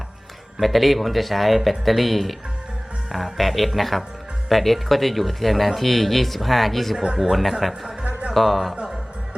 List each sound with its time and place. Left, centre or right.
0.6 s speech: centre
6.9 s speech: centre
7.2 s a man's voice: centre